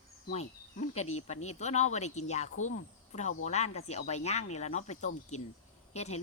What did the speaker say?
ห่วย มันก็ดีปานนี้ตั๊วเนาะ บ่ได้กินยาคุม ผู้เฒ่าโบราณก็สิเอาใบยางนี่ล่ะเนาะไปต้มกิน เฮ็ดให้